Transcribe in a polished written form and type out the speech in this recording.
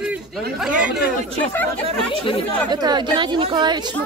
Это Геннадий Николаевич.